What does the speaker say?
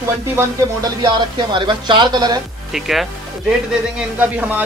21 के मॉडल भी आ रखे हैं हमारे पास, 4 कलर है। ठीक है, रेट दे देंगे इनका भी हम।